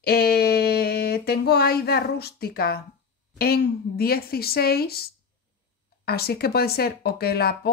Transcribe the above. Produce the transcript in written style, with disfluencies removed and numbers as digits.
Tengo Aida Rústica en 16, así es que puede ser o que la